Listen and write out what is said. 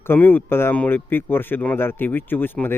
कमी उत्पादनामुळे पीक वर्ष 2023-24मध्ये.